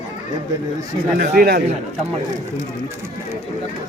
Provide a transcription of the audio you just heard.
ఏం పేరు? శ్రీనాథ్.